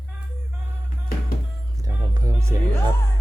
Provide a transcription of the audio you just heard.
เดี๋ยวผมเพิ่มเสียงนะครับ